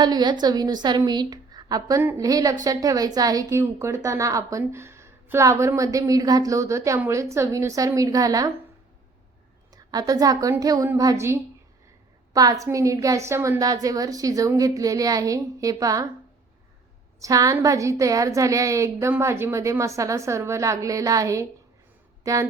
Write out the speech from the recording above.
घालूया चवीनुसार मीठ. आपण हे लक्षात ठेवायचं आहे की उकडताना आपण फ्लावरमध्ये मीठ घातलं होतं, त्यामुळे चवीनुसार मीठ घाला. आता झाकण ठेवून भाजी 5 मिनिट गॅसच्या मंद आचेवर शिजवून घेतलेले आहे. हे पहा, छान भाजी तयार झाली आहे. एकदम भाजीमध्ये मसाला सर्व लागलेला आहे. त्या.